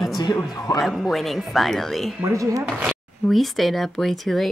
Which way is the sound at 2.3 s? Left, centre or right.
Right.